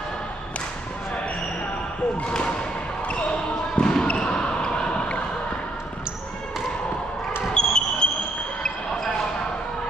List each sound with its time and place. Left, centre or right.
3.1 s basketball bounce: left
7.5 s basketball bounce: left